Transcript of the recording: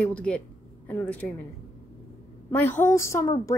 Able to get another stream in. My whole summer break.